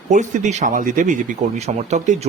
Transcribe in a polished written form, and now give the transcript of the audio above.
পরিস্থিতি সামাল দিতে বিজেপি কর্মী সমর্থকদের।